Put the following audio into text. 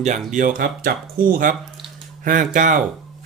อย่างเดียวครับ จับคู่ครับ 59